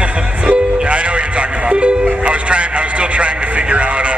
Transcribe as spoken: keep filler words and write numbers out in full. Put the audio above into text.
Yeah, I know what you're talking about. I was trying. I was still trying to figure out. Uh,